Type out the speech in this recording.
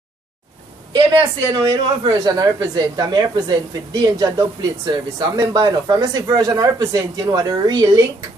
Yeah, me I say, you know a Vershon I represent, I may represent for Danger Dubplate Service. I remember, you know, from your Vershon I represent, you know, the real link.